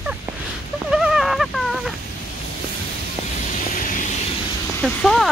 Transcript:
Far.